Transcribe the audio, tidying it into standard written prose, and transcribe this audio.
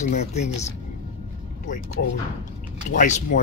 And that thing is like over twice more.